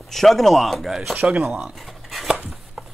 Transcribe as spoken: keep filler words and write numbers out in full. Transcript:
Chugging along, guys, chugging along.